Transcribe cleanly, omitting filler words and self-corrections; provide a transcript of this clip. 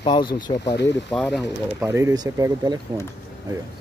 Pausa no seu aparelho, para o aparelho e você pega o telefone. Aí, ó.